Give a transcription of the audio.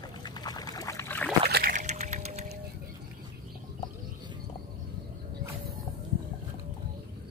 (no speech)